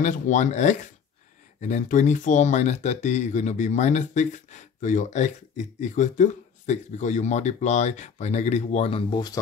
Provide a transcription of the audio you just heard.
Minus 1x, and then 24 minus 30 is going to be minus 6, so your x is equal to 6 because you multiply by negative 1 on both sides.